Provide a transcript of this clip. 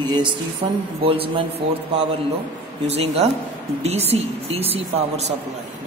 Stefan Boltzmann fourth power law using a DC power supply.